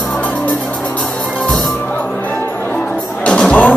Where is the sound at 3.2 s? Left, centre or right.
Centre.